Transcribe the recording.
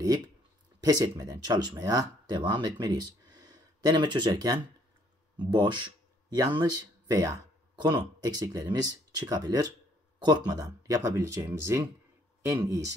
Deyip pes etmeden çalışmaya devam etmeliyiz. Deneme çözerken boş, yanlış veya konu eksiklerimiz çıkabilir. Korkmadan yapabileceğimizin en iyisi.